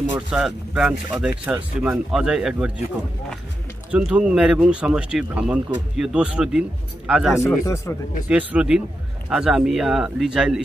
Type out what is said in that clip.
मोर्चा branch अध्यक्ष श्रीमान अजय एडवर्डज्यूको चुन्थुङ मेरेबुङ समष्टि भ्रमणको यो दोस्रो दिन, आज हामी तेस्रो दिन, आज हामी यहाँ लिजाइल।